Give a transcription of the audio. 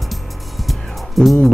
1,